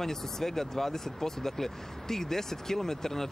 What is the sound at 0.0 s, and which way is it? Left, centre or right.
Speech, centre.